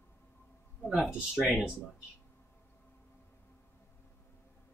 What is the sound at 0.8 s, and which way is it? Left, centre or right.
Speech, centre.